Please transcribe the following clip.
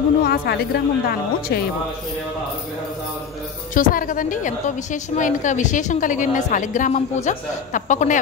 ఆ శాలిగ్రామం దానము చేయవు. చూసారు కదండి, ఎంతో విశేషం కలిగిన శాలిగ్రామం పూజ. తప్పకుండా.